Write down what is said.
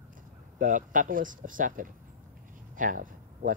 The Kabbalists of Safed have left.